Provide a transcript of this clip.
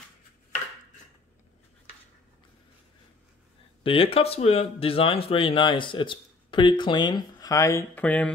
The earcups were designed very nice. It's pretty clean, high premium